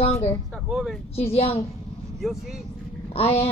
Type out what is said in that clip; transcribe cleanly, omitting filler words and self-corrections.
Stronger. Está joven. She's young. Yo sí. I am.